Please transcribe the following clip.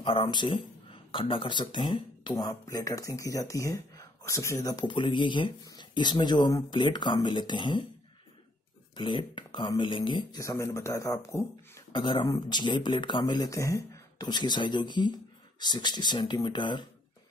आराम से खड्डा कर सकते हैं, तो वहाँ प्लेट अर्थिंग की जाती है और सबसे ज़्यादा पॉपुलर यही है। इसमें जो हम प्लेट काम में लेते हैं, प्लेट काम में लेंगे, जैसा मैंने बताया था आपको, अगर हम जीआई प्लेट काम में लेते हैं तो उसकी साइज होगी 60 सेंटीमीटर।